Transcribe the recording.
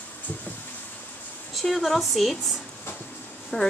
Two little seats for her.